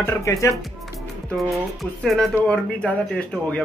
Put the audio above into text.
टमाटर केचप, तो उससे ना तो और भी ज़्यादा टेस्ट हो गया।